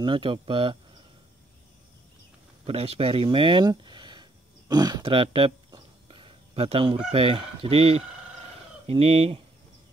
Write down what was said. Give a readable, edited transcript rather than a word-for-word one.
Coba bereksperimen terhadap batang murbei. Jadi ini.